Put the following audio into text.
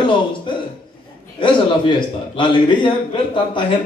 A ustedes. Esa es la fiesta. La alegría es ver tanta gente.